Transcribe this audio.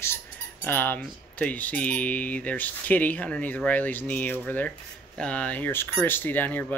So you see there's Kitty underneath Riley's knee over there. Here's Christy down here by